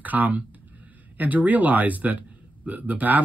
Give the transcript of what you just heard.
Come, and to realize that the battle.